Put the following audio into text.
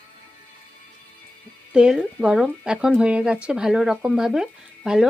তেল গরম এখন হয়ে গেছে ভালো রকমভাবে। ভালো।